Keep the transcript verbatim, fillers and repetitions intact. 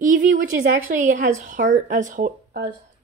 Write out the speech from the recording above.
Eevee, which is actually has heart as ho- as.